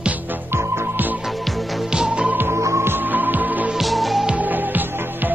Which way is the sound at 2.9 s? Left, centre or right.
Right.